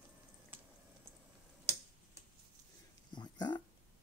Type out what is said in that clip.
Like that.